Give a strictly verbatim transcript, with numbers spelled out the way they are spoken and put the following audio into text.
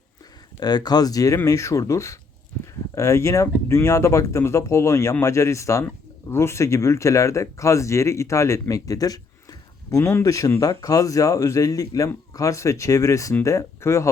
E, kaz ciğeri meşhurdur. E, yine dünyada baktığımızda Polonya, Macaristan, Rusya gibi ülkelerde kaz ciğeri ithal etmektedir. Bunun dışında kaz yağı özellikle Kars ve çevresinde köy